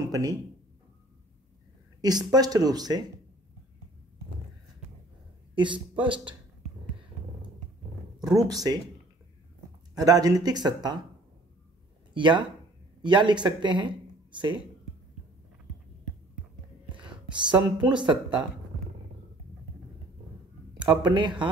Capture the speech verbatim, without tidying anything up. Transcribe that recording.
Company स्पष्ट रूप से स्पष्ट रूप से राजनीतिक सत्ता या या लिख सकते हैं से संपूर्ण सत्ता अपने हाथ।